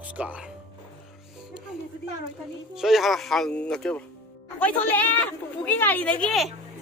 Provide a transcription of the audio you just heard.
ꯁ꯭ꯀꯥꯔ ꯁꯤ ꯍꯪꯉꯛꯀꯦꯕ꯫ ꯑꯩꯈꯣꯏ ꯊꯣꯛꯂꯛꯑꯦ ꯄꯨꯄꯨꯒꯤ ꯒꯥꯔꯤꯗꯒꯤ꯫